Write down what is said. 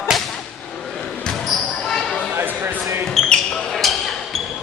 Nice, Chrissy.